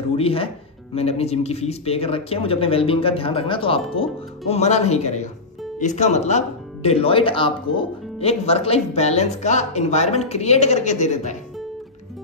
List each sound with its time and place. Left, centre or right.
0.1 s speech: centre